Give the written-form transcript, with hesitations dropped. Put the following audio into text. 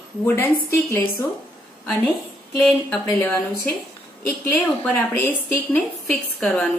Wooden stick લઈશું અને clay આપણે લેવાનું છે. એ ક્લે ઉપર આપણે એ સ્ટીકને ફિક્સ કરવાનું.